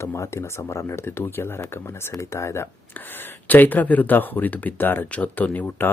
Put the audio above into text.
ಮಾತಿನ ಸಮರ ನಡೆದಿದ್ದು ಎಲ್ಲರ ಗಮನ ಸೆಳೀತಾ ಇದೆ. ಚೈತ್ರ ವಿರುದ್ಧ ಹುರಿದು ಬಿದ್ದ ರಜತ್, ನೀವು.